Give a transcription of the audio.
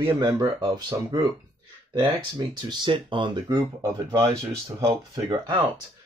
Be a member of some group. They asked me to sit on the group of advisors to help figure out